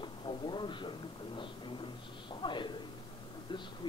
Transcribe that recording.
Coercion in human society. This